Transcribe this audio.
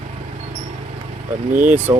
วันนี้สง